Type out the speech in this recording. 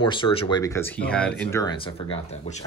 More surge away because he had endurance. I forgot that, which